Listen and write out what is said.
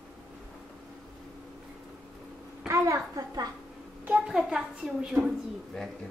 Alors, papa, que prépares-tu aujourd'hui?